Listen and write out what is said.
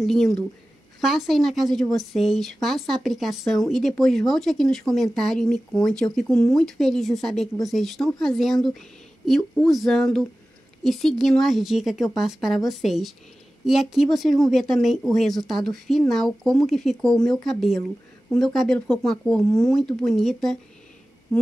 Lindo. Faça aí na casa de vocês, faça a aplicação e depois volte aqui nos comentários e me conte. Eu fico muito feliz em saber que vocês estão fazendo e usando e seguindo as dicas que eu passo para vocês. E aqui vocês vão ver também o resultado final, como que ficou o meu cabelo. O meu cabelo ficou com uma cor muito bonita.